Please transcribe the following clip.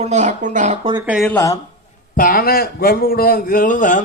ಹಾಕೊಂಡು ಹಾಕೊಂಡು ಕೈ ಇಲ್ಲ, ತಾನೇ ಗೊಂಬೆ ಗುಡ ಇಳ್ದ.